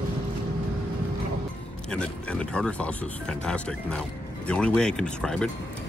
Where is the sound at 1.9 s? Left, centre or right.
Centre.